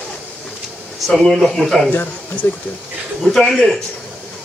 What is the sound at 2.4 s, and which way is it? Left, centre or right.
Speech, left.